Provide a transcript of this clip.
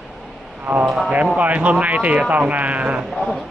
Để em coi, hôm nay thì toàn là.